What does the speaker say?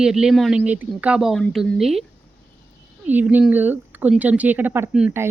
Early morning అయితే ఇంకా బాగుంటుంది. ఈవినింగ్ కొంచెం చీకటి పడుతున్న టైం.